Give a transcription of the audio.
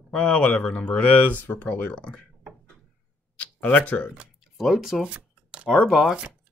Well, whatever number it is, we're probably wrong. Electrode. Floatzel. Arbok.